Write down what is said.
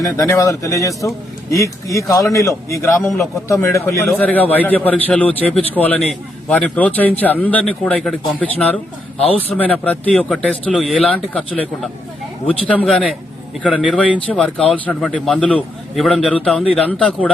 ధన్యవాదాలు తెలియజేస్తూ ఈ కాలనీలో, ఈ గ్రామంలో కొత్త మేడపల్లిలో సరిగా వైద్య పరీక్షలు చేపించుకోవాలని వారిని ప్రోత్సహించి అందరినీ కూడా ఇక్కడికి పంపించినారు. అవసరమైన ప్రతి ఒక్క టెస్టులు ఎలాంటి ఖర్చు లేకుండా ఉచితంగానే ఇక్కడ నిర్వహించి వారికి కావాల్సినటువంటి మందులు ఇవ్వడం జరుగుతా ఉంది. ఇదంతా కూడా.